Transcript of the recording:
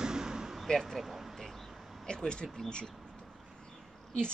per 3 volte. E questo è il primo circuito. Il